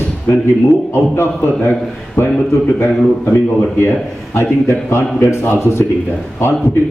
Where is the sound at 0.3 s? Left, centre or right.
Left.